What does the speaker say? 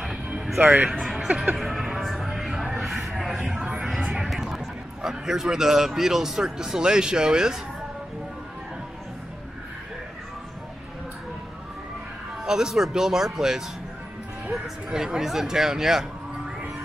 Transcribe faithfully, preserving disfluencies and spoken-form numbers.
Sorry. Uh, here's where the Beatles Cirque du Soleil show is. Oh, this is where Bill Maher plays when, he, when he's in town, yeah.